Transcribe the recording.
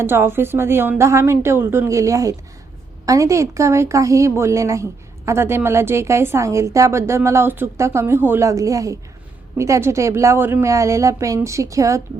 त्यांच्या ऑफिसमध्ये येऊन 10 मिनिटे उलटून गेली आहेत आणि ते इतका वेळ काहीही बोलले नाही. आता ते मला जे काही सांगेल त्याबद्दल मला उत्सुकता कमी होऊ लागली आहे. मी त्याच्या टेबलावरून मिळालेल्या पेनशी खेळत.